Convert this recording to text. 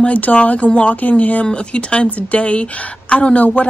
My dog and walking him a few times a day. I don't know what